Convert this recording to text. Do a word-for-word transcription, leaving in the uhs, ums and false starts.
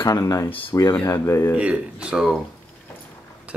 Kind of nice. We haven't Yeah. had that yet. Yeah, so.